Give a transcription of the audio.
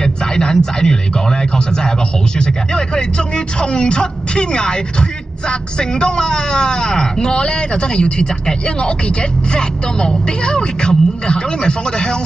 嘅宅男宅女嚟講咧，確實真係一個好消息嘅，因為佢哋終於重出天涯，脫宅成功啦！我咧就真係要脫宅嘅，因為我屋企一隻都冇，點解會咁㗎？咁你咪放嗰隻香。